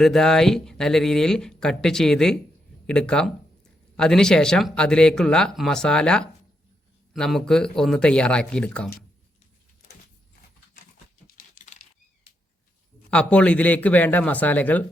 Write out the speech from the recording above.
ചെറുതായി നല്ല രീതിയിൽ കട്ട് ചെയ്ത് എടുക്കാം. അതിനുശേഷം അതിലേക്കുള്ള മസാല നമുക്ക് ഒന്ന് തയ്യാറാക്കിയെടുക്കാം. അപ്പോൾ ഇതിലേക്ക് വേണ്ട മസാലകൾ.